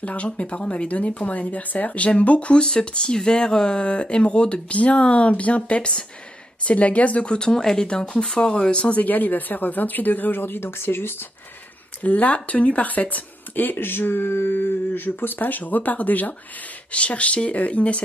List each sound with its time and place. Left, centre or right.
0.0 s speech: left
2.5 s speech: left
5.3 s speech: left
5.8 s speech: left
6.6 s speech: left
7.2 s speech: left
8.9 s speech: left
12.0 s speech: left
16.9 s speech: left